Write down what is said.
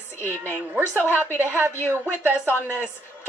Evening. We're so happy to have you with us on this.